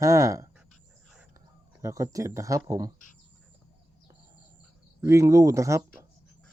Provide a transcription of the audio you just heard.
5 แล้วก็ 7 นะครับผม วิ่งลูดนะครับ